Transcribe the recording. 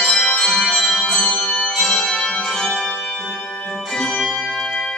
(no speech)